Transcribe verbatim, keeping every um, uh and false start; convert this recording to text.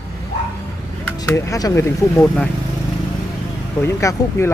Chế, hát cho người tình phụ một này, với những ca khúc như là.